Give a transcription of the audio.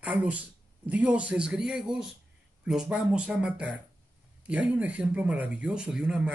A los dioses griegos los vamos a matar. Y hay un ejemplo maravilloso de una